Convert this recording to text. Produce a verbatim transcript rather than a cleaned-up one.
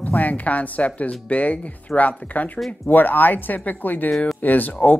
Plan concept is big throughout the country. What I typically do is open